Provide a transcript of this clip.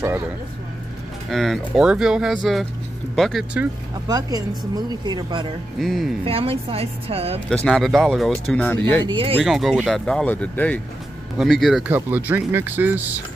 Try that. And Orville has a bucket too? A bucket and some movie theater butter. Family size tub. That's not a dollar though, it's $2.98. We're gonna go with that dollar today. Let me get a couple of drink mixes.